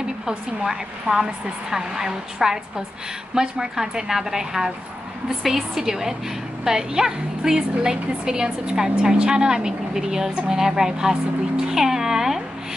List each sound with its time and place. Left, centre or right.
0.7 s a woman's voice: centre